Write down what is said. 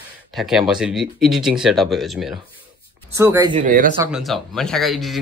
ठ्याक्कै यहाँ बसेर एडिटिङ सेटअप हो यो चाहिँ मेरो। सो गाइजहरू, हेर्न सक्नुहुन्छ, मैले ठ्याक्कै एडिटिङ।